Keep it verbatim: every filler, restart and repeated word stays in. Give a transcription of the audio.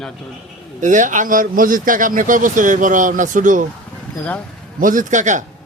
এই যে আঙ্গর মজিদ কাকা, আপনি কয় বছরের বড় না ছোট? মজিদ কাকা।